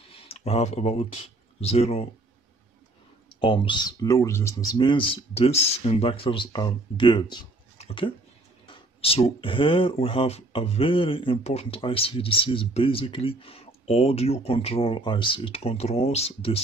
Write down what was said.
We have about 0 ohms, low resistance, means these inductors are good. Okay, so here we have a very important IC. This is basically audio control IC. It controls this.